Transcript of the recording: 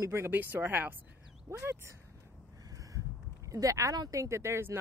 Me bring a bitch to her house. What? That I don't think that there's no.